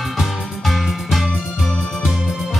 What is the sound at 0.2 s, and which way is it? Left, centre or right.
Music, centre.